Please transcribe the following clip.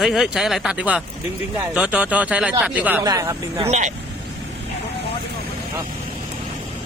ฮ้ยเฮ้ยใช้อะไรตัดดีกว่า ดึงได้ จอใช้อะไรตัดดีกว่า ดึงได้ครับดึงได้ ดึงได้